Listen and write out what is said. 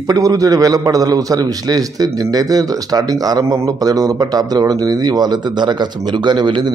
ఇప్పటి వరకు జరిగిన వేలంపాట ధరలు ఒకసారి విశ్లేషిస్తే నిన్నైతే స్టార్టింగ్ ఆరంభంలో 1700 రూపాయలు టాప్ ధర ఇవ్వడం జరిగింది. వాళ్ళైతే ధర కాస్త మెరుగ్గానే వెళ్ళింది.